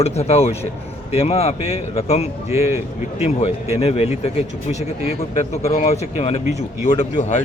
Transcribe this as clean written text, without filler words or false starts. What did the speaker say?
થતા હોય છે, તેમાં આપે રકમ જે વિક્ટીમ હોય તેને વહેલી તકે ચૂકવી શકે તેવી કોઈ પ્રયત્નો કરવામાં આવે છે કે? અને બીજું, ઈઓડબ્લ્યુ હાલ.